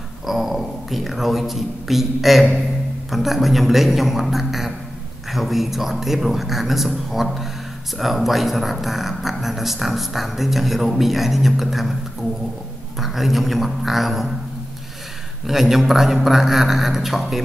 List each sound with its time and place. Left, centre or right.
0.3 s speech: centre
13.0 s speech: centre
15.4 s speech: centre